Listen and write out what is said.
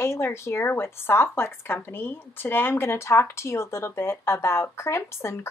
Taylor here with Sof-Lex Company. Today I'm going to talk to you a little bit about crimps and